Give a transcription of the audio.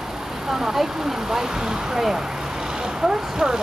Become a hiking and biking trail. The first hurdle.